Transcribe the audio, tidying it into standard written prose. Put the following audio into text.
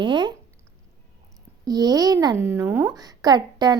ಏನನ್ನು ಕಟ್ಟಲಾಗಿದೆ?